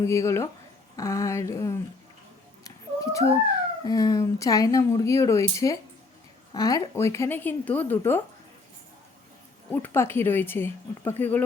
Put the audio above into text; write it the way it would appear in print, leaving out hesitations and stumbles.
মুরগিগুলো। আর কিছু চায়না মুরগিও রয়েছে। আর ওইখানে কিন্তু দুটো উট পাখি রয়েছে। উট পাখিগুলো।